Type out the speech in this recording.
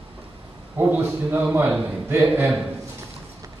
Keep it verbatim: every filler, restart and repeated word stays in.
Области нормальной D N.